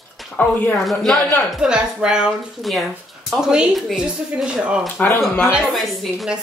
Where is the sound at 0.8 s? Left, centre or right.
Centre.